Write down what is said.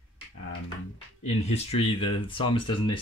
In history, the psalmist doesn't